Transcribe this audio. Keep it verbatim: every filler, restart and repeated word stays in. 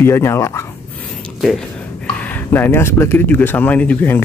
Dia nyala. Oke. Nah, ini yang sebelah kiri juga sama, ini juga hand.